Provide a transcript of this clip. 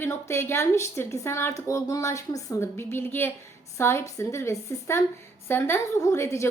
Bir noktaya gelmiştir ki sen artık olgunlaşmışsındır, bir bilgiye sahipsindir ve sistem senden zuhur edecek.